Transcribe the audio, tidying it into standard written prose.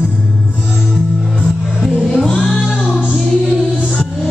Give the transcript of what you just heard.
Baby, why don't you stay?